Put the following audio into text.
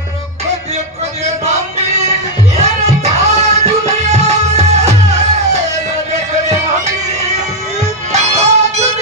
कदे कदे मामी।